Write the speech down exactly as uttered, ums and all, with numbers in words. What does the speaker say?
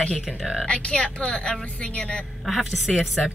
He can do it. I can't put everything in it. I have to see if Seb